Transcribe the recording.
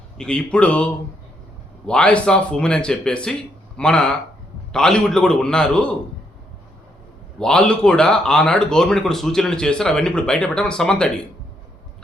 ఇక ఇప్పుడు voice of women అని చెప్పేసి మన టాలీవుడ్లో కూడా ఉన్నారు. వాళ్ళు కూడా ఆనాడు గవర్నమెంట్ కొన్ని సూచనలు చేశారు. అవన్నీ ఇప్పుడు బయట పెట్టమని సమంత అడిగింది.